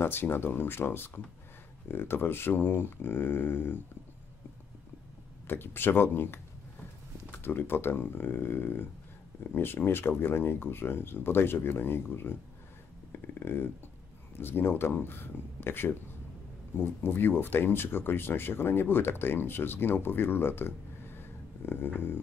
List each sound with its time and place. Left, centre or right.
0.0 s speech: left
5.5 s speech: left
13.1 s a sound: left
14.4 s speech: left